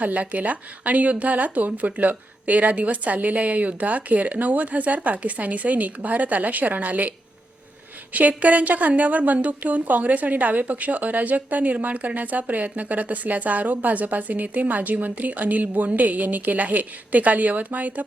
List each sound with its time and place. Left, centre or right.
0.0 s a woman's voice: right
8.1 s a woman's voice: right